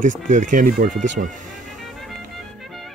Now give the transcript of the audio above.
The candy board for this one.